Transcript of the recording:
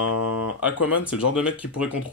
Aquaman, c'est le genre de mec qui pourrait contrôler.